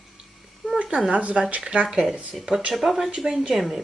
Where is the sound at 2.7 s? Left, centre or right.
Centre.